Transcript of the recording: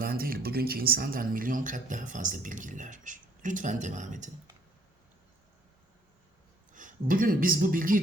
Değil, bugünkü insandan milyon kat daha fazla bilgililermiş. Lütfen devam edin. Bugün biz bu bilgiyi